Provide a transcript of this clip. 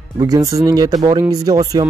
Bugun sizning e'tiboringizga Osiyo.